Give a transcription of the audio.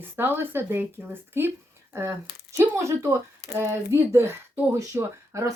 Сталося деякі листки. Чи може то від того, що